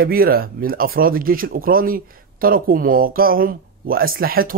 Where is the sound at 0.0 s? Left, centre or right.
Right.